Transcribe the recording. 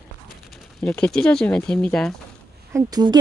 이렇게 찢어주면 됩니다. 한 두 개.